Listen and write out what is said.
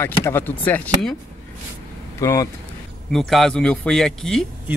Aqui tava tudo certinho. Pronto. No caso o meu foi aqui e